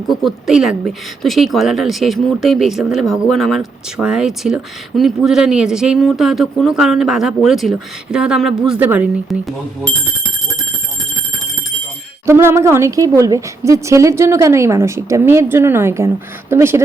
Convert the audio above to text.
করতেই লাগবে। তো সেই কলাটা শেষ মুহূর্তেই পেয়েছিলাম, তাহলে ভগবান আমার সহায় ছিল, উনি পুজোটা নিয়েছে। সেই মুহূর্তে হয়তো কোনো কারণে বাধা পড়েছিল, এটা হয়তো আমরা বুঝতে পারিনি। তোমরা আমাকে অনেকেই বলবে যে ছেলের জন্য কেন এই মানসিকটা, মেয়ের জন্য নয় কেন? তবে সেটা।